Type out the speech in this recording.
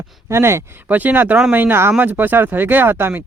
અને પછીના 3 મહિના આમ જ પસાર થઈ ગયા હતા.